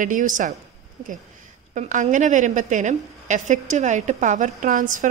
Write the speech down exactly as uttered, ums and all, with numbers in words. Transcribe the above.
Reduce ആകും. Okay, അപ്പം അങ്ങനെ വരുമ്പോഴത്തേനും എഫക്റ്റീവായിട്ട് പവർ ട്രാൻസ്ഫർ.